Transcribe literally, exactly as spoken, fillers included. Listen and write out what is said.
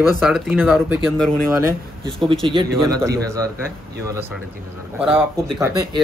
केवल साढ़े तीन हजार रुपए के अंदर होने वाले हैं। जिसको भी चाहिए डी एम कर लो। तीन हजार का है, ये वाला साढ़े तीन हजार का। और आप आपको दिखाते हैं।